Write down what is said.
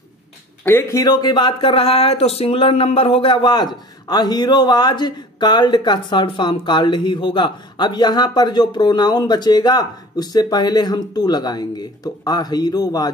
एक हीरो की बात कर रहा है तो सिंगुलर नंबर हो गया was. A hero was called का third form called ही होगा। अब यहां पर जो प्रोनाउन बचेगा उससे पहले हम टू लगाएंगे, तो a hero was.